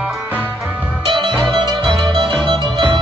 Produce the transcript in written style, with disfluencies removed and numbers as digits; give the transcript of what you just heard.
(no speech)